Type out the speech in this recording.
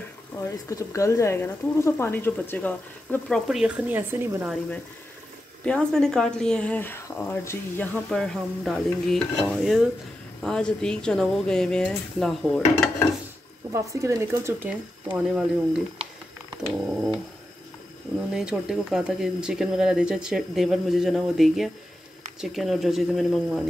और इसको जब गल जाएगा ना, थोड़ा सा पानी जो बचेगा, मतलब प्रॉपर यखनी ऐसे नहीं बना रही मैं। प्याज मैंने काट लिए हैं और जी यहाँ पर हम डालेंगे ऑयल। आज अतीक जो ना वो गए हुए हैं लाहौर, वो वापसी के लिए निकल चुके हैं, तो आने वाले होंगे। तो उन्होंने छोटे को कहा था कि चिकन वगैरह दे जाए, देवर मुझे जो ना वो दे गया चिकन और जो चीज़ें मैंने मंगवानी।